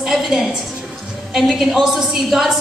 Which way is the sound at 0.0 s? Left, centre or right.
Centre.